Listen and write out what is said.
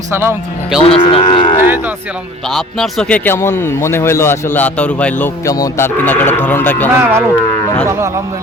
সালাম। কেমন আছেন আপনি? এই তো আছি আলহামদুলিল্লাহ। তো আপনার চোখে কেমন মনে হইলো আসলে আতাউর ভাই লোক কেমন, তার কেনাকাটার ধরনটা কেমন? না, ভালো, লোক ভালো আলহামদুলিল্লাহ।